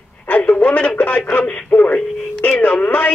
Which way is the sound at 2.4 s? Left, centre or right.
Left.